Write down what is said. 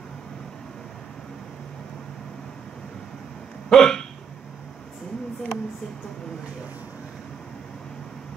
全然説得力ないよ。